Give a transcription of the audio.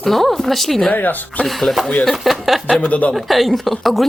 No, na ślinę. Klejasz, przyklepujesz. Idziemy do domu. Hej no. Ogólnie